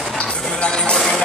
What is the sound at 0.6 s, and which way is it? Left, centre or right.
Music, left.